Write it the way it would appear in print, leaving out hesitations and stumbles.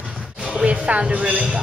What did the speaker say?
We have found a ruined.